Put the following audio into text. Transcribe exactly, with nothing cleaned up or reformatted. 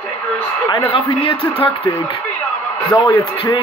Eine raffinierte Taktik. So, jetzt